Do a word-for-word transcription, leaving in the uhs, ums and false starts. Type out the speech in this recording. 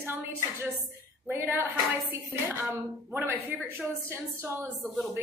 Tell me to just lay it out how I see fit. Um, one of my favorite shows to install is the Little Big.